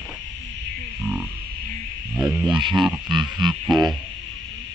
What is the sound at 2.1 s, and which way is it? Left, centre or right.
Insect, centre.